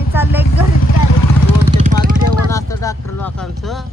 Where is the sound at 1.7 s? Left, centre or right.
Centre.